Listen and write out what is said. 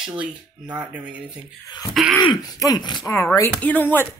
Actually, not doing anything. Alright, you know what?